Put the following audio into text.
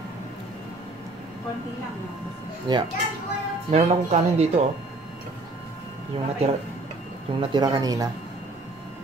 Konti lang, no? Yeah. Meron akong kanin dito, oh. Yung natira kanina.